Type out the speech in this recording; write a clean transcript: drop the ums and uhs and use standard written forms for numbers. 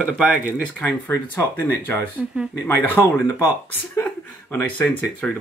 Put the bag in, this came through the top, didn't it, Joce? Mm-hmm. And it made a hole in the box when they sent it through the